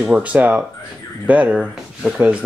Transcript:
Works out better because